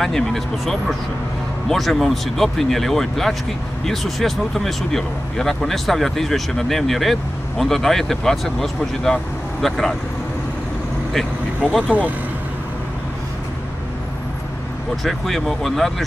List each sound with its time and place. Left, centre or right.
0.0 s speech: centre
11.9 s speech: right
15.0 s speech: centre